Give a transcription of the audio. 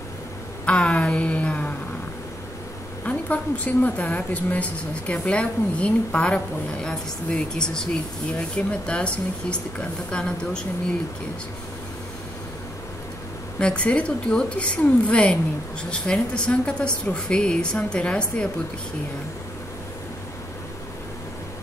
Αλλά αν υπάρχουν ψήγματα αγάπης μέσα σας και απλά έχουν γίνει πάρα πολλά λάθη στην παιδική σας ηλικία και μετά συνεχίστηκαν, τα κάνατε ως ενήλικες, να ξέρετε ότι ό,τι συμβαίνει που σας φαίνεται σαν καταστροφή ή σαν τεράστια αποτυχία,